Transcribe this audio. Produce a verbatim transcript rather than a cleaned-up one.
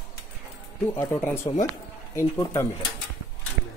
to auto transformer input terminal.